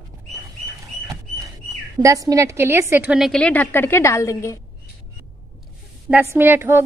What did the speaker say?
10 minute के लिए set होने के लिए ढक करके डाल देंगे। 10 मिनट हो।